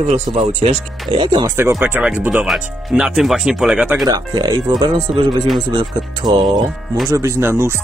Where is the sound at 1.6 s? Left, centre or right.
Right.